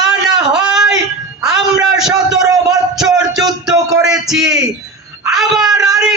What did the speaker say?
না হয় আমরা 17 বছর যুদ্ধ করেছি, আবার আরেক।